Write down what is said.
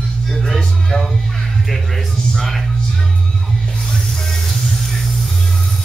Good racing, Cone. Good racing, Ronnie.